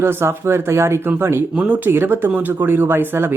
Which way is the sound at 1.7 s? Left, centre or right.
Right.